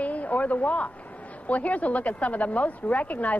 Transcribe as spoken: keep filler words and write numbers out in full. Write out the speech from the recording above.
Or the walk? Well, here's a look at some of the most recognized.